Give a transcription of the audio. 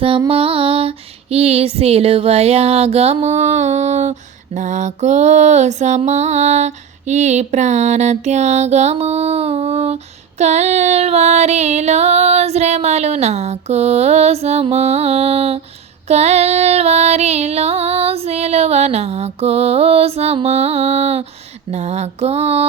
కోసమా ఈ సిలువ యాగము, నా కోసమా ఈ ప్రాణత్యాగము, కల్వారిలో శ్రమలు నా కోసమా, కల్వారిలో సిలువ నా కోసమా, నా.